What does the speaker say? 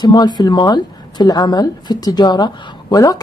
احتمال في المال، في العمل، في التجارة، ولكن.